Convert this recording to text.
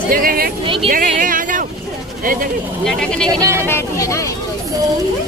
जगह है, जगह है, आ जाओ। जगह।